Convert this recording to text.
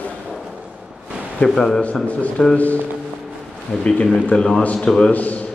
Dear brothers and sisters, I begin with the last verse.